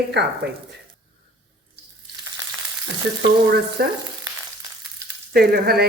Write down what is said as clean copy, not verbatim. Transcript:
काप आहेत. असं थोडंसं तेल घालायचं.